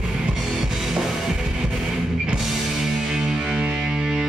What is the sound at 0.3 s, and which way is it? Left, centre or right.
Music, centre.